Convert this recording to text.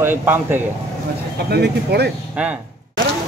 এই পাম্প থেকে। আপনার মেয়ে কি পড়ে? হ্যাঁ।